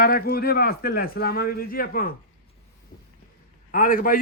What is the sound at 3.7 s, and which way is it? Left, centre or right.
Speech, left.